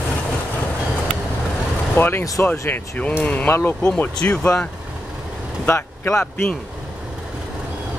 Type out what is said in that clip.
Olhem só, gente, uma locomotiva da Klabin.